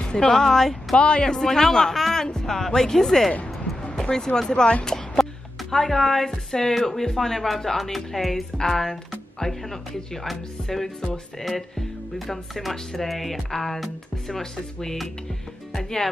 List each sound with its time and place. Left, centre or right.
0.0 s speech: centre
0.9 s a man's voice: left
1.3 s a woman's voice: centre
12.3 s speech: centre